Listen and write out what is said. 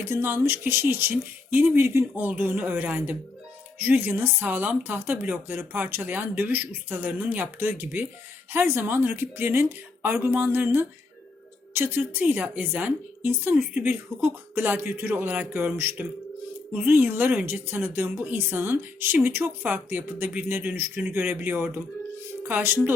Aydınlanmış kişi için yeni bir gün olduğunu öğrendim. Julian'ı sağlam tahta blokları parçalayan dövüş ustalarının yaptığı gibi her zaman rakiplerinin argümanlarını çatırtıyla ezen insanüstü bir hukuk gladyatörü olarak görmüştüm. Uzun yıllar önce tanıdığım bu insanın şimdi çok farklı yapıda birine dönüştüğünü görebiliyordum. Karşımda